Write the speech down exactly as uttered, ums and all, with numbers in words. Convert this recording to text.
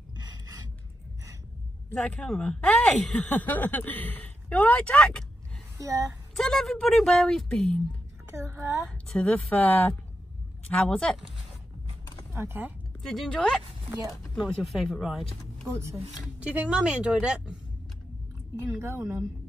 Is that a camera? Hey! You all right, Jack? Yeah. Tell everybody where we've been. To the fair. To the fair. How was it? Okay. Did you enjoy it? Yep. What was your favourite ride? Monsters. Do you think Mummy enjoyed it? You didn't go on them.